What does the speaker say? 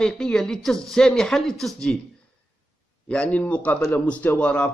حقيقية سامحة للتسجيل. يعني المقابلة مستوى.